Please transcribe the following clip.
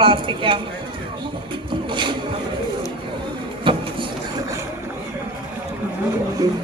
പ്രാർത്ഥിക്കാം.